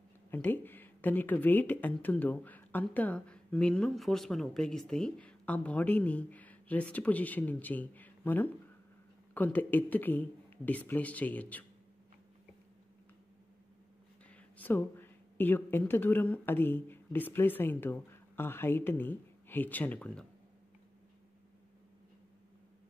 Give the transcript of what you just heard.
అంటే దాని యొక్క వెయిట్ ఎంత ఉందో అంత మినిమం ఫోర్స్ మనం ఉపయోగిస్తే ఆ బాడీని రెస్ట్ పొజిషన్ నుంచి మనం కొంత ఎత్తుకి డిస్ప్లేస్ చేయొచ్చు. సో ఈ యొక్క ఎంత దూరం అది డిస్ప్లేస్ అయిందో ఆ హైట్ని హెచ్ అనుకుందాం.